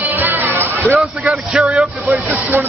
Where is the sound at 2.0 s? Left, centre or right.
Right.